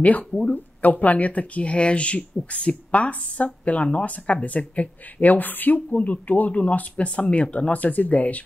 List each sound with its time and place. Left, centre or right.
0.3 s speech: centre
0.8 s speech: left